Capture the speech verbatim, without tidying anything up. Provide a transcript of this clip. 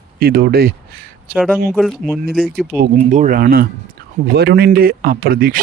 ഇതോടെ ചടങ്ങുകൾ മുന്നിലേക്ക് പോകുമ്പോഴാണ് വരുണിന്റെ അപ്രതീക്ഷിത.